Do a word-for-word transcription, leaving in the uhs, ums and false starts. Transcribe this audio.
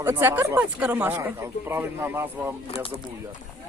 Оце карпатська ромашка? Так, але правильна назва я забув як.